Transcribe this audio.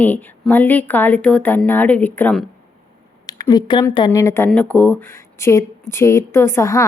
మళ్ళీ కాలితో తన్నాడు విక్రమ్. విక్రమ్ తన్నిన తన్నుకు చైర్తో సహా.